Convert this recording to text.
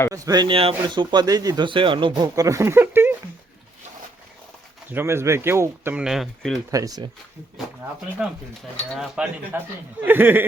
રમેશભાઈને આપણે સુપા દઈ દીધો છે અનુભવ કરવા માટે. રમેશભાઈ, કેવું તમને ફીલ થાય છે? આપણે કામ ફીલ થાય છે? આ પાડી થતું ને.